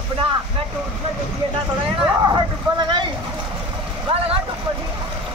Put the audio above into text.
बना, मैं डुब्बी जंदा थोड़ा जेहा ना। ओह्, डुब्बन लगा ई। मैं लगा डुब्बन, ठीक ऐ।